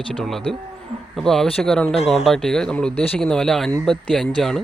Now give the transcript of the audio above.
വെച്ചിട്ടുള്ളത്. അപ്പോൾ ആവശ്യക്കാരുണ്ടെങ്കിൽ കോൺടാക്ട് ചെയ്യുക. നമ്മൾ ഉദ്ദേശിക്കുന്ന വില 55 ആണ്.